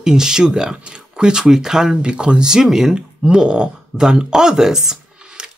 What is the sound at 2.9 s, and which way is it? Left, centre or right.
Speech, right.